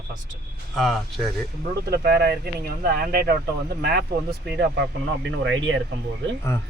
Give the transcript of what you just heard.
First. ஆ, சரி. ப்ளூடூத்தில் பேர் ஆயிருக்கு. நீங்கள் வந்து ஆண்ட்ராய்டு ஆட்டோ வந்து மேப் வந்து ஸ்பீடாக பார்க்கணும் அப்படின்னு ஒரு ஐடியா இருக்கும்போது.